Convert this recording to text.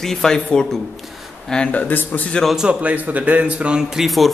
3542, and this procedure also applies for the Dell Inspiron